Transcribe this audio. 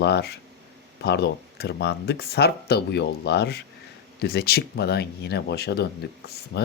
Pardon, tırmandık sarp da bu yollar. Düze çıkmadan yine başa döndük kısmı.